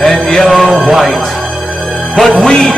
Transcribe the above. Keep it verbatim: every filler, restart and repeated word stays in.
And yellow white. But we